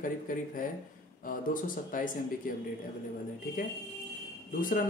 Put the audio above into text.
करीब करीब है 227 MB की अपडेट अवेलेबल है, ठीक है। दूसरा।